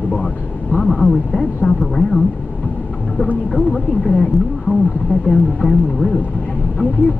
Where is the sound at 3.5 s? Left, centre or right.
Centre.